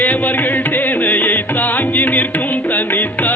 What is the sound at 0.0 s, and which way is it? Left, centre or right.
Music, left.